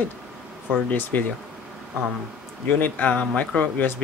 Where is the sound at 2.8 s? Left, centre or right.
Left.